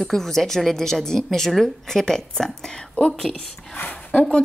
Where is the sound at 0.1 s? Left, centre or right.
Centre.